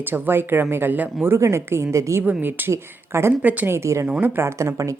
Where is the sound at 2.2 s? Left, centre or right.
Right.